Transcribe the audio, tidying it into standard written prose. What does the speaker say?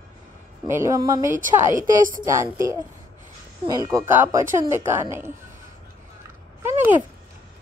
मेरी मम्मा मेरी सारी टेस्ट जानती है, मेरे को का पसंद है का नहीं, है ना गिफ्ट।